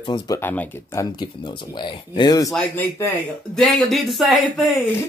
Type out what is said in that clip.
But I'm giving those away. It was like Nathaniel. Daniel did the same thing.